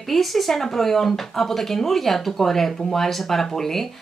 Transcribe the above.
Επίσης ένα προϊόν από τα καινούργια του Κορέ που μου άρεσε πάρα πολύ.